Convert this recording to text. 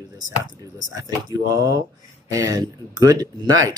Do this, have to do this. I thank you all, and good night.